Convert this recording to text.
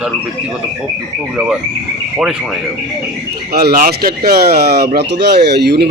কারোর ব্যক্তিগত ক্ষোভ দুঃখগুলো আবার পরে শোনা যাবে। আর লাস্ট একটা ব্রতদা।